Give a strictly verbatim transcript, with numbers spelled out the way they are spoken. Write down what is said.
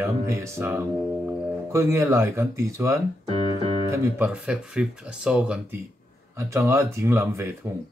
Hei a sang. Khawi nge lai kan tih chuan hemi perfect fifth a saw kan tih atanga ding lam ve thung.